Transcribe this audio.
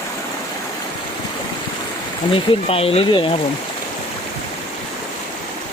อันนี้ขึ้นไปเรื่อยๆนะครับผม